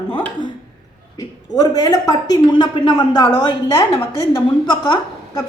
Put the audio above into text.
ஒரு வேளை பட்டி முன்ன பின்ன வந்தாலோ இல்லை நமக்கு இந்த முன்பக்கம் கப்.